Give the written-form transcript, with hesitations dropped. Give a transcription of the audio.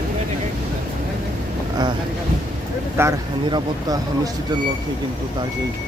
তার নিরাপত্তা নিশ্চিতের লক্ষ্যে কিন্তু তার যেই